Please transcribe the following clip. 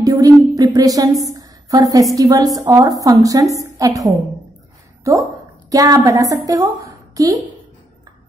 During preparations for festivals or functions at home? तो क्या आप बता सकते हो कि